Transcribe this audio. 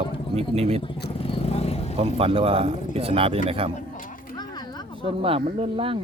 มีนิมิต ความฝันหรือว่าปริศนาเป็นยังไงครับ ส่วนมากมันเลื่อนล่าง